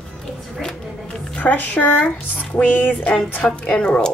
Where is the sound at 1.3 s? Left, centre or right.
Left.